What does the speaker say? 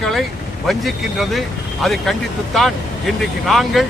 வஞ்சிக்கின்றது. அதை கண்டித்துத்தான் இன்றைக்கு நாங்கள்.